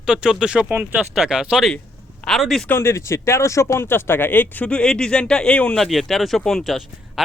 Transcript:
তো 1450 টাকা, সরি আরও ডিসকাউন্ট দিয়ে দিচ্ছি 1350 টাকা। এই শুধু এই ডিজাইনটা এই ওড়না দিয়ে 1350। আর